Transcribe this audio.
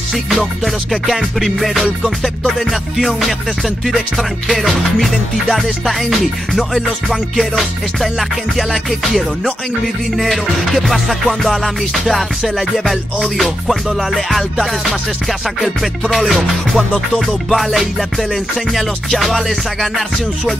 Signo de los que caen primero. El concepto de nación me hace sentir extranjero. Mi identidad está en mí, no en los banqueros. Está en la gente a la que quiero, no en mi dinero. ¿Qué pasa cuando a la amistad se la lleva el odio? Cuando la lealtad es más escasa que el petróleo. Cuando todo vale y la tele enseña a los chavales a ganarse un sueldo.